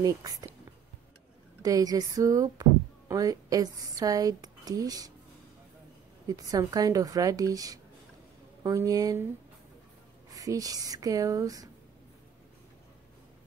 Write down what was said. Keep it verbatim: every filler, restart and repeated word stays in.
Mixed. There is a soup on a side dish with some kind of radish, onion, fish scales.